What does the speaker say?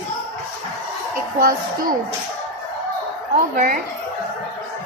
Equals 2 over.